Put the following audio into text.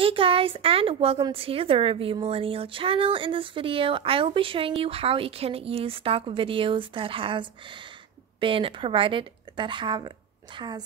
Hey guys, and welcome to the Review Millennial channel. In this video, I will be showing you how you can use stock videos that has been provided, that has